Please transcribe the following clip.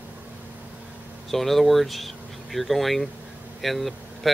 So in other words, if you're going and the